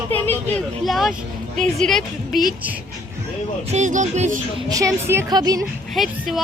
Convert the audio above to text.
Temiz bir plaj, Desire Beach, şezlong ve şemsiye kabin hepsi var.